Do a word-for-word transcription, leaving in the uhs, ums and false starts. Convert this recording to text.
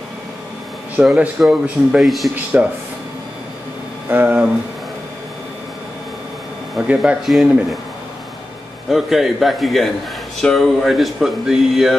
So let's go over some basic stuff. Um, I'll get back to you in a minute. Okay, back again. So I just put the uh,